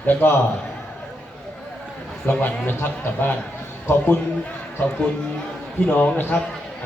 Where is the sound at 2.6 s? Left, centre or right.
Left.